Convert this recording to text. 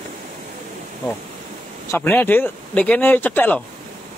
Oh. Sebenarnya di kene cetek loh.